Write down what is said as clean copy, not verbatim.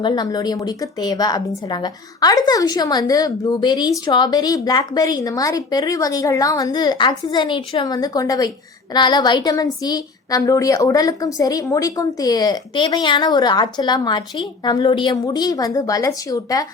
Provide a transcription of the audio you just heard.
நம்மளுடைய முடிக்கு தேவை அப்படின்னு சொல்கிறாங்க. அடுத்த விஷயம் வந்து blueberry, strawberry, blackberry இந்த மாதிரி பெர்ரி வகைகள்லாம் வந்து ஆக்சிஜனேற்றம் வந்து கொண்டவை. அதனால் வைட்டமின் சி நம்மளுடைய உடலுக்கும் சரி முடிக்கும் தேவையான ஒரு ஆற்றலாக மாற்றி நம்மளுடைய முடியை வந்து வளர்ச்சியூட்ட.